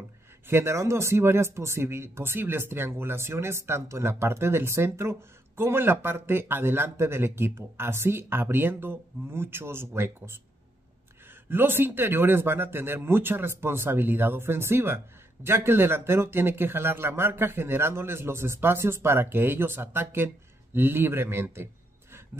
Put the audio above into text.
Generando así varias posibles triangulaciones tanto en la parte del centro como en la parte adelante del equipo, así abriendo muchos huecos. Los interiores van a tener mucha responsabilidad ofensiva, ya que el delantero tiene que jalar la marca generándoles los espacios para que ellos ataquen libremente.